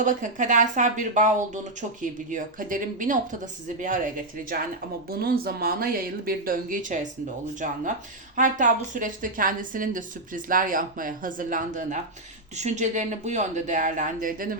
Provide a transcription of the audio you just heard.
Bakın, kadersel bir bağ olduğunu çok iyi biliyor. Kaderin bir noktada sizi bir araya getireceğini ama bunun zamana yayılı bir döngü içerisinde olacağını, hatta bu süreçte kendisinin de sürprizler yapmaya hazırlandığını, düşüncelerini bu yönde değerlendirdiğini.